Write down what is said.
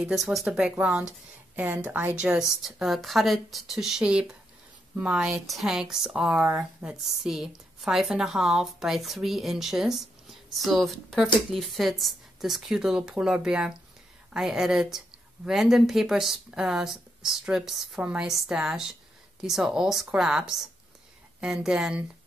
This was the background, and I just cut it to shape. My tags are, let's see, 5.5 by 3 inches. So it perfectly fits this cute little polar bear. I added random paper strips from my stash. These are all scraps. And then